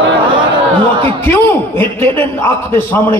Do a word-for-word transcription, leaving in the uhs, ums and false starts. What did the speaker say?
वो कि क्यों? ये तेरे अख दे सामने।